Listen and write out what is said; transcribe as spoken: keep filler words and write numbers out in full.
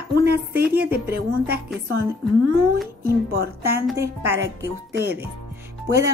Una serie de preguntas que son muy importantes para que ustedes puedan